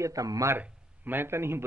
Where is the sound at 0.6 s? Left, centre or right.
Right.